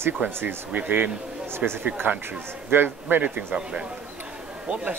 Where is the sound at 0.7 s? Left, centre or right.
Right.